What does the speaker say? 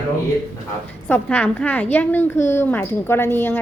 อีทนะครับ สอบถามค่ะ แยกนึ่งคือหมายถึงกรณียังไง